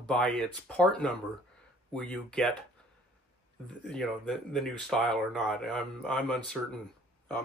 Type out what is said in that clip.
By its part number, will you get, you know, the new style or not? I'm uncertain.